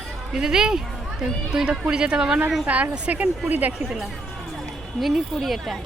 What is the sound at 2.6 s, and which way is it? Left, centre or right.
A woman's voice, right.